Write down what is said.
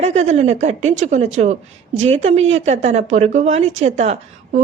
గదులను కట్టించుకొనుచు జీతమియ్యక తన పొరుగువాని చేత.